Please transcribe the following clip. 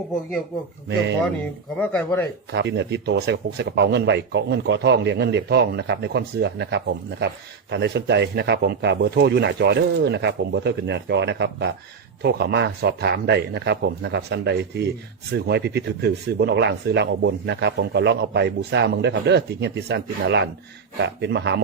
พวกเงี้ยวพวกเกี่ยวขอนี่เขามาใกล้บ่ได้ ครับ ติดเนื้อติดโตใส่กระปุกใส่กระเป๋าเงินไว้ เกาะเงินเกาะทอง เรียกเงินเรียกทองนะครับ ในความเชื่อนะครับผมนะครับ ท่านใดสนใจนะครับผม ก็เบอร์โทรอยู่หน้าจอเด้อนะครับผม เบอร์โทรขึ้นหน้าจอนะครับ ก็โทรเข้ามาสอบถามได้นะครับผมนะครับ ท่านใดที่ซื้อหวยผิดๆถูกๆ ซื้อบนออกล่าง ซื้อล่างออกบนนะครับผม ก็ลองเอาไปบูชาเบิ่งเด้อครับเด้อ ติดเฮียนติดซานติดหน้าร้าน ก็เป็นมหา